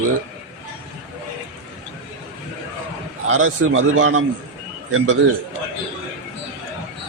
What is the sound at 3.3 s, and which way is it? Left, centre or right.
A man's voice, right.